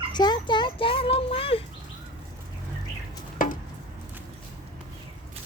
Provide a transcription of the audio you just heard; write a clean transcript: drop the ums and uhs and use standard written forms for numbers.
จ้า จ้า จ้า ลงมา